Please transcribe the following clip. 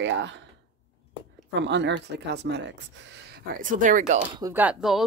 From Unearthly Cosmetics. All right, so there we go. We've got those.